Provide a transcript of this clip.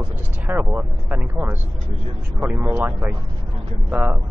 Are just terrible at defending corners, which is probably more likely. But